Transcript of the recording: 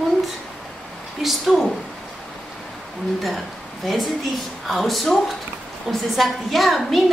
Hund bist du. Und wenn sie dich aussucht und sie sagt, ja, Mina.